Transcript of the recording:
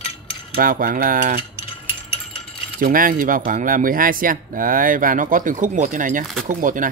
Vào khoảng là chiều ngang thì vào khoảng là 12 cm. Đấy, và nó có từng khúc một như này nhá, từng khúc một như này.